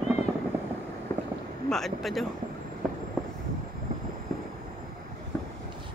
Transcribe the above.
Baad pa daw.